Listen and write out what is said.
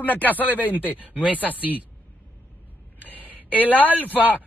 Una casa de 20. No es así. El alfa.